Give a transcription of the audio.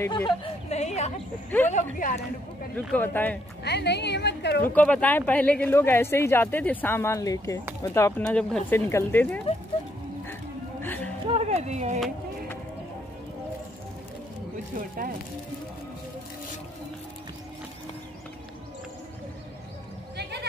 नहीं यार, वो लोग भी आ रहे हैं, रुको। रुको बताएं। अरे नहीं, ये मत करो। रुको बताएं, पहले के लोग ऐसे ही जाते थे सामान लेके, मतलब अपना जब घर से निकलते थे। क्या कर रही है? वो छोटा है।